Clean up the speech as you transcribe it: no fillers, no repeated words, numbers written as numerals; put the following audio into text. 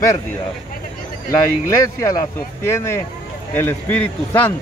Pérdidas. La iglesia la sostiene el Espíritu Santo.